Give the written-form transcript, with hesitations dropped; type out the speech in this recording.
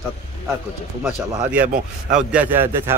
هاكو تشوفوا ما شاء الله. هذه bon هاو داتها.